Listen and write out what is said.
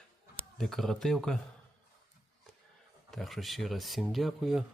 Декоративка. Так що ще раз всім дякую.